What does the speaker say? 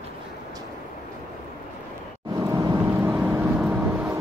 (no speech)